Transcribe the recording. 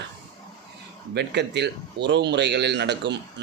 வெட்கத்தில் உறவு முறைகளில் நடக்கும்.